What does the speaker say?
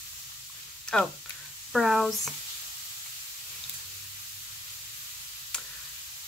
Oh, brows.